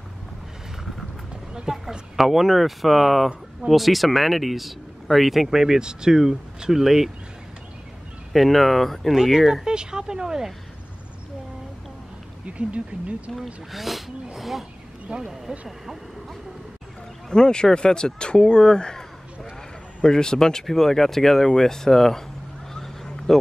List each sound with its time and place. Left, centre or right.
1.5 s a sound: right
1.9 s speech: centre
8.3 s speech: centre
9.1 s speech: centre
12.4 s speech: right
13.7 s speech: centre
15.1 s speech: right
17.3 s speech: centre
20.1 s speech: centre
22.8 s a sound: centre